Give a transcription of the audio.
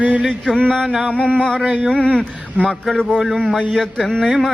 വിളിക്കുന്ന നാമം മറയും, മക്കൾ പോലും മയ്യത്തെന്ന്.